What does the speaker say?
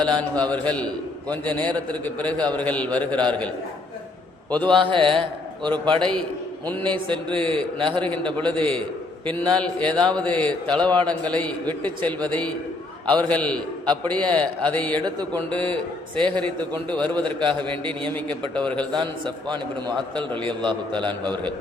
அவர்கள் கொஞ்ச நேரத்திற்கு பிறகு அவர்கள் வருகிறார்கள். பொதுவாக ஒரு படை முன்னே சென்று நகருகின்ற பொழுது பின்னால் ஏதாவது தளவாடங்களை விட்டு செல்வதை அவர்கள் அப்படியே அதை எடுத்துக்கொண்டு சேகரித்து கொண்டு வருவதற்காக வேண்டி நியமிக்கப்பட்டவர்கள் தான் சஃப்வான் இப்னு முஅத்தல் ரலியல்லாஹு தஆலா அவர்கள்.